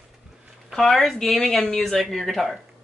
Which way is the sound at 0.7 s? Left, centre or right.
Centre.